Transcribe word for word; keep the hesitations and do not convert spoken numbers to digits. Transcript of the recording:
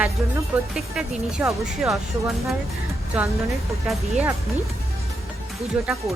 তার জন্য প্রত্যেকটা জিনিসে অবশ্যই অশ্বগন্ধার চন্দনের ফোঁটা দিয়ে আপনি পুজোটা করবেন।